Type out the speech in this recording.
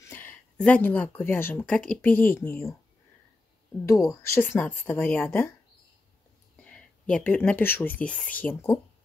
Заднюю лапку вяжем, как и переднюю, до 16 ряда. Я напишу здесь схемку.